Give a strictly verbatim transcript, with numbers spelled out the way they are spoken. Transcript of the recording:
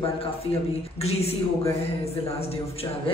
बाल काफ़ी अभी ग्रीसी हो गए हैं। Is the last day of travel.